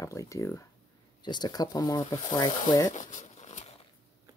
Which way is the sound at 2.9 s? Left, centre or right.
Left.